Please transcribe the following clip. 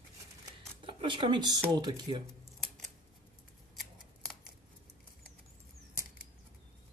Tá praticamente solto aqui, ó.